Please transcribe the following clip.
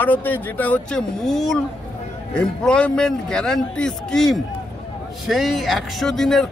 ভারতে যেটা হচ্ছে মূল employment guarantee scheme, সেই 100 দিনের।